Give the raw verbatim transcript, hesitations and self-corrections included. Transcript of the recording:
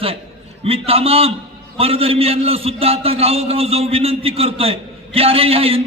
आहे. मी तमाम परधर्मीयांना सुद्धा आता गावोगाव जाऊन विनंती करतोय की अरे, या.